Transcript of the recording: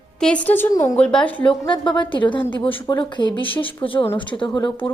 3রা June মঙ্গলবার লোকনাথ বাবার তিরোধান দিবস উপলক্ষে বিশেষ পুজো অনুষ্ঠিত হল।